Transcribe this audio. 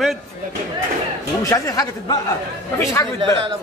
ومش عايزين حاجة تتبقى، مفيش حاجة تتبقى.